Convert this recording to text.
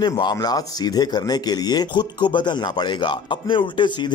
मामलात सीधे करने के लिए खुद को बदलना पड़ेगा। अपने उल्टे सीधे।